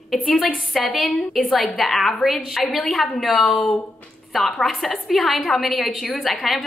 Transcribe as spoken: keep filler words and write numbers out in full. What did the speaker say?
It seems like seven is like the average. I really have no thought process behind how many I choose. I kind of just